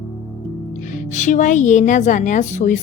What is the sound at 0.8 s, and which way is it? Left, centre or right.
A woman's voice, left.